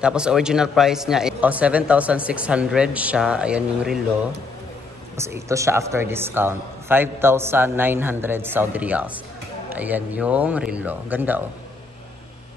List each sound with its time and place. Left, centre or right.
0.0 s a man's voice: centre